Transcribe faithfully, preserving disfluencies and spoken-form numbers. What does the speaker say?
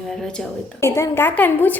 રજા હોય તો. તને કાકાને પૂછ.